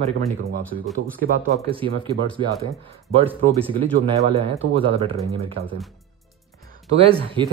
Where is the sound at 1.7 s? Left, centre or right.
Centre.